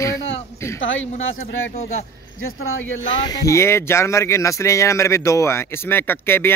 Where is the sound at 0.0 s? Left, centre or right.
Left.